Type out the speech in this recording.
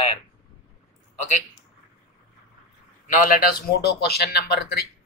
Okay. Now let us move to question number 3.